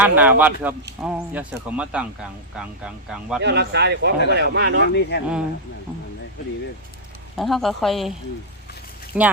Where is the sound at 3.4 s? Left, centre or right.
Right.